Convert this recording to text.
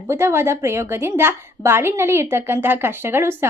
ಅದ್ಭುತವಾದ ಪ್ರಯೋಗದಿಂದ ಬಾಳಿನಲ್ಲಿ ಇರ್ತಕ್ಕಂತಹ ಕಷ್ಟಗಳು.